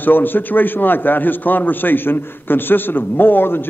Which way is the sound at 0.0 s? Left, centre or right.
Left.